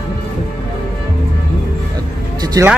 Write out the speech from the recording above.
Chila.